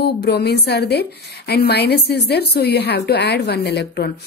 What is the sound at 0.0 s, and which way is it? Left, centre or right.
A woman's voice, left.